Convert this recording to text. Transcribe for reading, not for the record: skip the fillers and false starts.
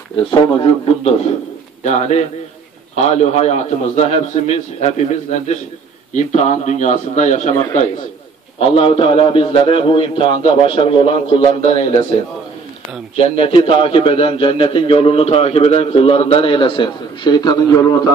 Sonucu bundur. Yani hali hayatımızda hepimiz nedir? İmtihan dünyasında yaşamaktayız. Allahu Teala bizlere bu imtihanda başarılı olan kullarından eylesin. Cenneti takip eden, cennetin yolunu takip eden kullarından eylesin. Şeytanın yolunu